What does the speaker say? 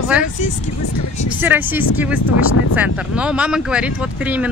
Всероссийский выставочный центр. Всероссийский выставочный центр. Но мама говорит, вот переименовали.